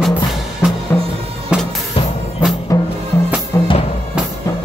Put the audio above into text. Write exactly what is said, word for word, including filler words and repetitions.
(no speech)